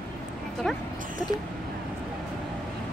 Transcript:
走吧，这边。